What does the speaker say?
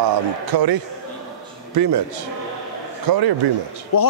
Cody? B-Mitch. Cody or B-Mitch? Well,